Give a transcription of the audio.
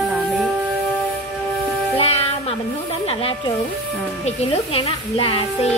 La mi. La mà mình hướng đến là la trưởng. Thì chị lướt ngang đó là si.